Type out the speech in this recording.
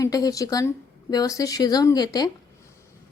मिनटं हे चिकन व्यवस्थित शिजवून घेते.